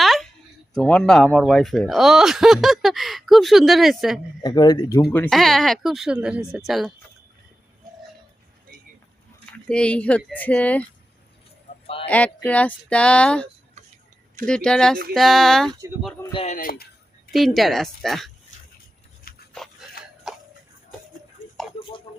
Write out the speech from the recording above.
তোমার না, আমার ওয়াইফের। ও, খুব সুন্দর হয়েছে। একেবারে ঝুম করে। হ্যাঁ হ্যাঁ, খুব সুন্দর হয়েছে। চলো, এই হচ্ছে এক রাস্তা, দুটা রাস্তা, তিনটা রাস্তা।